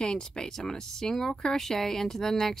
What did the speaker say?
Chain space. I'm going to single crochet into the next